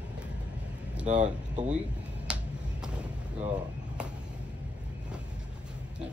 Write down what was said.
Rồi túi rồi.